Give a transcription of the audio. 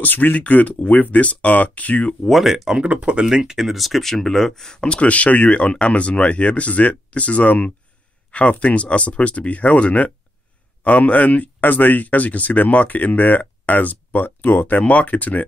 What's really good with this RQ wallet? I'm going to put the link in the description below. I'm just going to show you it on Amazon right here. This is it. This is how things are supposed to be held in it. And as you can see, they're marketing there as, but well, they're marketing it.